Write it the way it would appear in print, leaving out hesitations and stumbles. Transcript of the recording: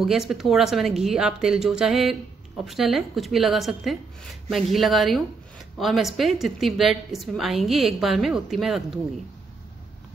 हो गया। इस पर थोड़ा सा मैंने घी, आप तेल जो चाहे ऑप्शनल है, कुछ भी लगा सकते हैं। मैं घी लगा रही हूँ और मैं इस पर जितनी ब्रेड इसमें आएंगी एक बार में उतनी मैं रख दूँगी।